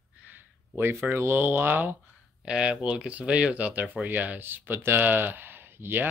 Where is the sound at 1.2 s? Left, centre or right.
Right.